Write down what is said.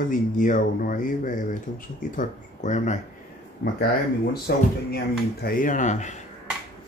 Gì nhiều nói về thông số kỹ thuật của em này, mà cái mình muốn sâu cho anh em nhìn thấy đó là.